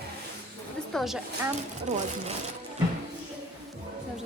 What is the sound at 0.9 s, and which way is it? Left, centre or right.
Speech, centre.